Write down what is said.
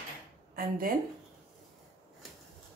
And then